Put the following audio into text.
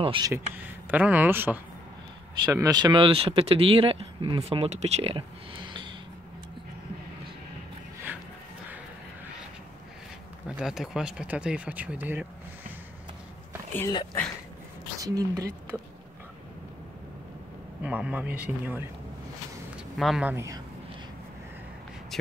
Colossi, però non lo so. Se me lo sapete dire mi fa molto piacere. Guardate qua, aspettate, vi faccio vedere il cilindretto. Mamma mia signori, mamma mia. Ci